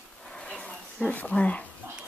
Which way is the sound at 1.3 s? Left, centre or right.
Centre.